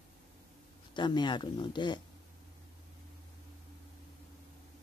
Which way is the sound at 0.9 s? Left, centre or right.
Centre.